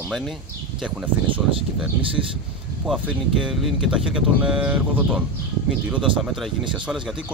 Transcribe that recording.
Και έχουν ευθύνες όλες οι κυβερνήσεις, που αφήνει και λύνει και τα χέρια των εργοδοτών, μην τηρώντας τα μέτρα υγιεινής και ασφάλειας, γιατί.